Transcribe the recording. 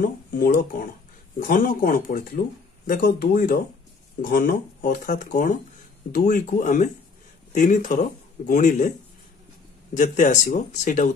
ମୂଳ କ'ଣ? ଘନ କ'ଣ ପଢ଼ିଥିଲୁ? ଦେଖ, 2ର ଘନ ଅର୍ଥାତ୍ କ'ଣ? 2କୁ ଆମେ 3 ଥର ଗୁଣିଲେ ଯେତେ ଆସିବ ସେଇଟା।